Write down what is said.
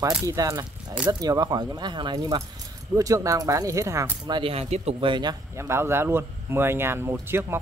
Khóa titan này. Đấy, rất nhiều bác hỏi cái mã hàng này nhưng mà bữa trước đang bán thì hết hàng, hôm nay thì hàng tiếp tục về nhá. Em báo giá luôn 10.000 một chiếc móc.